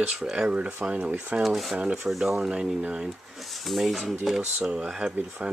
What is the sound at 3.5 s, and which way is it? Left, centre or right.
Dishes, centre.